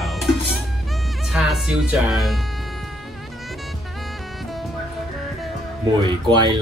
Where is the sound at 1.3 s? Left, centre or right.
Centre.